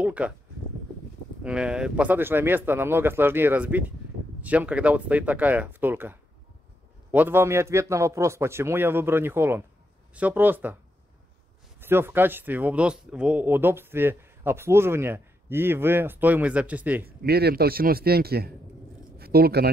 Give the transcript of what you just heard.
Втулка, посадочное место намного сложнее разбить, чем когда вот стоит такая втулка. Вот вам и ответ на вопрос, почему я выбрал New Holland. Все просто. Все в качестве, в удобстве обслуживания и в стоимости запчастей. Меряем толщину стенки. Втулка на